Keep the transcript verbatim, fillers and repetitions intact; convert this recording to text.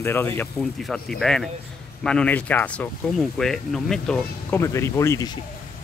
Manderò degli appunti fatti bene, ma non è il caso. Comunque non metto, come per i politici,